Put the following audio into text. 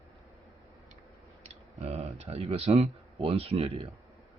자, 이것은 원순열이에요.